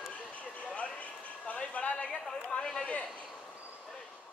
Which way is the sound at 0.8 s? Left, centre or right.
Left.